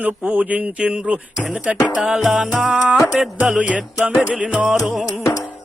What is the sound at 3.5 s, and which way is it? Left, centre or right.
Speech, right.